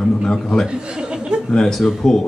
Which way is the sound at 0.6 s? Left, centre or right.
Centre.